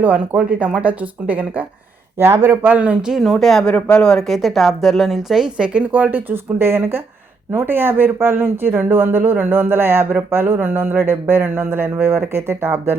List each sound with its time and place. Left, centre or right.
0.0 s speech: right
2.1 s speech: right
2.6 s speech: right
3.1 s speech: centre
3.3 s speech: centre
5.6 s speech: right